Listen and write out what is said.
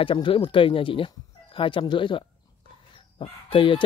250 một cây nha chị nhé, 250 thôi ạ. Đó, cây.